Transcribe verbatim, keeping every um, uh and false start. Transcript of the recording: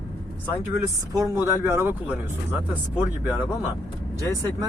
Sanki böyle spor model bir araba kullanıyorsunuz. Zaten spor gibi bir araba ama C segment.